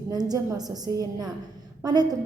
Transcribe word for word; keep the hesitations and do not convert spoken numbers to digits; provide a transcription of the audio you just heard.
ನಂಜಮ್ಮ ಸೊಸೆಯನ್ನು ಮನೆ ತುಂಬ.